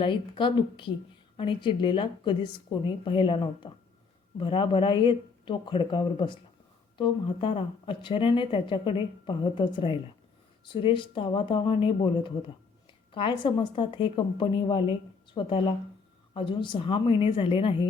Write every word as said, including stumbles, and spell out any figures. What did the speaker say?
इतका दुःखी आणि चिडलेला कधीच कोणी पाहिला नव्हता. भराभरा येत तो खडकावर बसला. तो म्हातारा आश्चर्याने त्याच्याकडे पाहतच राहिला. सुरेश तावातावाने बोलत होता. काय समजतात हे कंपनीवाले स्वतःला? अजून सहा महिने झाले नाहीत.